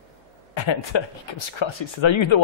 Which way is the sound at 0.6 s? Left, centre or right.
Left.